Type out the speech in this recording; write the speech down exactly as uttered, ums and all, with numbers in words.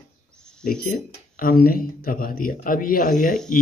देखिए हमने दबा दिया। अब ये आ गया ई।